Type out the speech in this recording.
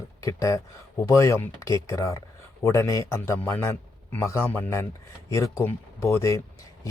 கிட்ட உபாயம் கேட்கிறார். உடனே அந்த மகா மன்னன் இருக்கும் போதே.